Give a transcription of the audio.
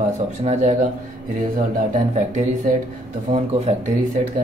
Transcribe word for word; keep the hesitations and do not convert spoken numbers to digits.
पास option आ जाएगा erase all data and factory reset. तो phone को फैक्ट्री रीसेट।